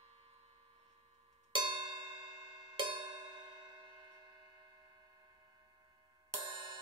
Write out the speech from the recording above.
(no speech)